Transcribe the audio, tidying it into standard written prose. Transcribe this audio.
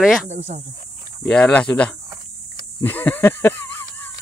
Ya. Tidak usah. Biarlah sudah.